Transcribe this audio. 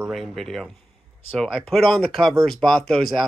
Rain video. So I put on the covers, bought those.